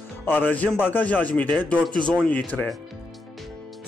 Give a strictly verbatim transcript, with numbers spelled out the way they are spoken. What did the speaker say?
Aracın bagaj hacmi de dört yüz on litre.